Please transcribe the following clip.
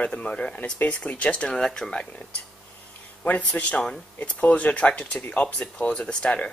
Of the motor, and it's basically just an electromagnet. When it's switched on, its poles are attracted to the opposite poles of the stator.